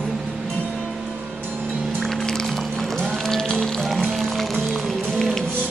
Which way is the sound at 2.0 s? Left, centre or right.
Centre.